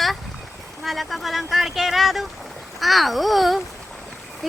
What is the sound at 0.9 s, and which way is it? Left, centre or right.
Speech, centre.